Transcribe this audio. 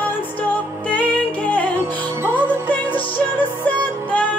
Stop thinking of all the things I should have said.